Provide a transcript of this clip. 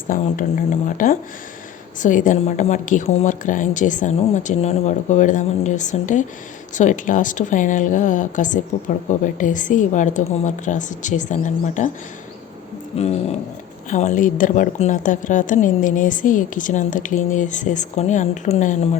ఉంటుండనమాట. So ఇదనమాట మనకి homework రాయించేసాను. మా చిన్నోని పడుకోబెడదామని చూస్తుంటే, so at last ఫైనల్గా కాసేపు పడుకోబెట్టేసి వాడితో హోంవర్క్ రాసి ఇచ్చేసాను అనమాట. మళ్ళీ ఇద్దరు పడుకున్న తర్వాత నేను తినేసి కిచెన్ అంతా క్లీన్ చేసేసుకొని అంట్లు ఉన్నాయన్నమాట.